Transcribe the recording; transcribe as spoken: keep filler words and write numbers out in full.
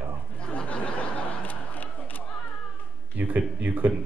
You could, you couldn't.